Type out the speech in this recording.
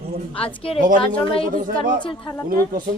আজকের তার জন্য এই ধিক্কার মিছিল থানাতে।